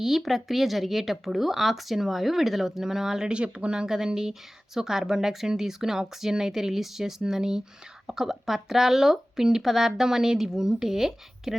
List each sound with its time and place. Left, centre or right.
0.0 s speech: centre
3.3 s speech: right; by 11.5 s centre